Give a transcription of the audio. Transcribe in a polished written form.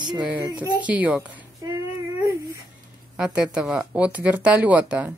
Свой этот киёк от этого, от вертолета.